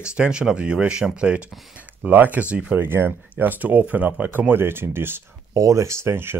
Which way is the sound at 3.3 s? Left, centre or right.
Right.